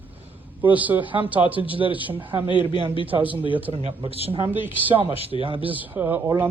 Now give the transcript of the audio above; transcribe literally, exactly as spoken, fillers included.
Burası hem tatilciler için hem Airbnb tarzında yatırım yapmak için hem de ikisi amaçlı. Yani biz e, Orlando.